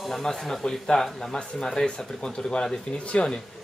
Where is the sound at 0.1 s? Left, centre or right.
Centre.